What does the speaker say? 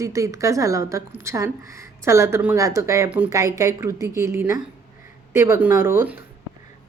इथं इतका झाला होता, खूप छान. चला तर मग आता काय आपण काय काय कृती केली ना ते बघणार आहोत.